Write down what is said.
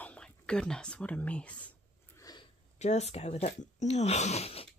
Oh my goodness, what a mess. Just go with it. Oh.